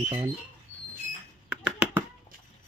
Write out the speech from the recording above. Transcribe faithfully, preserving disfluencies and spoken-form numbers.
ช้อน